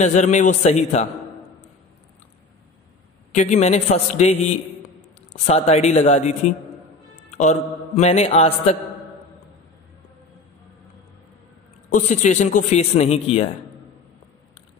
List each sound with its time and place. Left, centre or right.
0.0 s a man's voice: left
3.3 s a man's voice: left
11.9 s a man's voice: left